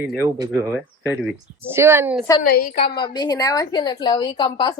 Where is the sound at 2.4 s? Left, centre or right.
Left.